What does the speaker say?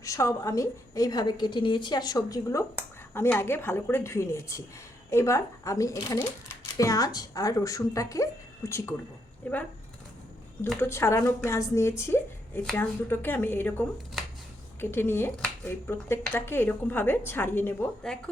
সব আমি এইভাবে কেটে নিয়েছি, আর সবজিগুলো আমি আগে ভালো করে ধুয়ে নিয়েছি। এবার আমি এখানে পেঁয়াজ আর রসুনটাকে কুচি করব। এবার দুটো ছাড়ানো পেঁয়াজ নিয়েছি। এই পেঁয়াজ দুটোকে আমি এরকম কেটে নিয়ে এই প্রত্যেকটাকে এরকমভাবে ছাড়িয়ে নেব। দেখো।